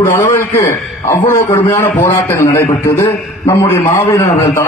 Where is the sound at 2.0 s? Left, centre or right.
Left.